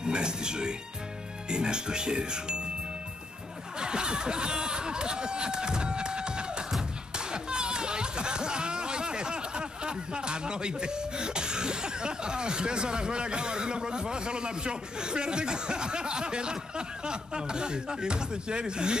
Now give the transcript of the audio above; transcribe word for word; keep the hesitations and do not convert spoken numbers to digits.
Ναι στη ζωή. Είναι στο χέρι σου. Ανόητες. Τέσσερα χρόνια κάνω αρβύλα, πρώτη φορά θέλω να πιω. Φέρτε. Είναι στο χέρι σου.